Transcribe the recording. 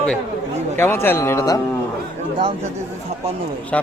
কেমন চাইলেন এটা দাম? দাম চাইতেছে 56 ভাই।